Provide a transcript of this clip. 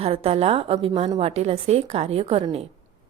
भारताला अभिमान वाटेल असे कार्य करणे.